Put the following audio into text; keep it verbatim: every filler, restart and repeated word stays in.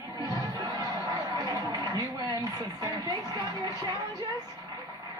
You win, sister. And based on your challenges,